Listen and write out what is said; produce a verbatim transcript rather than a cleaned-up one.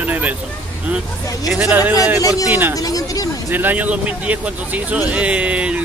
De pesos. ¿Ah? Esa es la deuda de Cortina. Del año anterior, ¿no? Del año dos mil diez, cuando se hizo el